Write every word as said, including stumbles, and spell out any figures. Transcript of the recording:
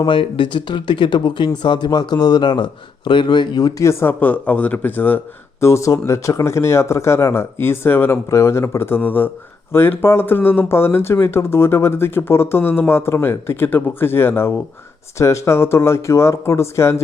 Digital ticket booking സാധ്യമാക്കുന്നതിനാണ് railway U T S app അവതരിപ്പിച്ചത്. ദിവസവും ലക്ഷക്കണക്കിന് യാത്രക്കാരാണ് ഈ സേവനം പ്രയോജനപ്പെടുത്തുന്നത്. റെയിൽപാളത്തിൽ നിന്നും പതിനഞ്ച് മീറ്റർ ദൂരപരിധിക്ക് പുറത്തുനിന്ന് മാത്രമേ ticket book ചെയ്യാനാവൂ. സ്റ്റേഷനകത്തുള്ള Q R code scan.